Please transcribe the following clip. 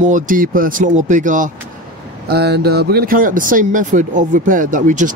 More deeper, it's a lot more bigger, and we're going to carry out the same method of repair that we just